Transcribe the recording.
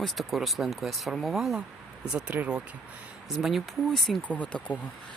Ось таку рослинку я сформувала за 3 роки. З манюпусінького такого.